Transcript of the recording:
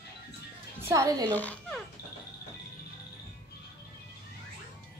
सारे ले लो।